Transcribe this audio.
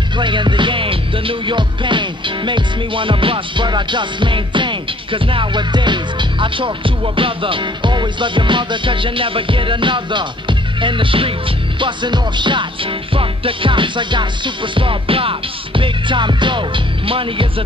Playing the game, the New York pain makes me wanna bust, but I just maintain. 'Cause nowadays, I talk to a brother. Always love your mother, 'cause you never get another. In the streets, busting off shots. Fuck the cops, I got superstar props. Big time dough, money is a